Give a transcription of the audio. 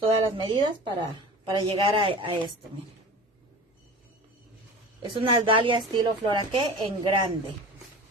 Todas las medidas para llegar a esto, miren. Es una dalia estilo Floraqué en grande.